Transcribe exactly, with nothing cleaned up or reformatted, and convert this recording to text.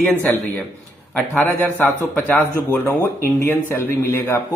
Indian salary है। अठारह हजार सात सौ पचास जो बोल रहा हूं वो इंडियन सैलरी मिलेगा आपको।